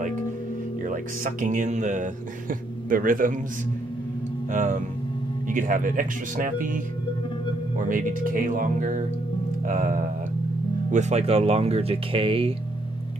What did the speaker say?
You're like sucking in the rhythms. You could have it extra snappy, or maybe decay longer. With like a longer decay,